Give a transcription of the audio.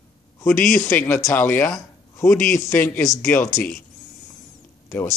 Who do you think, Natalia? Who do you think is guilty? There was